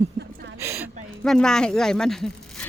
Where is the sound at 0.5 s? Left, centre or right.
Centre.